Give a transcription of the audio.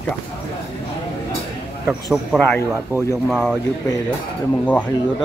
ចាក់ទឹកស៊ុបប្រៃបាទព្រោះយើងមកយឺតពេលវាមកងាស់យូរទៅ។